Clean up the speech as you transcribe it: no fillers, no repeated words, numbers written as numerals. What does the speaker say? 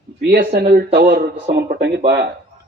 BSNL tower ಸಂಬಂಧಪಟ್ಟಂಗೆ.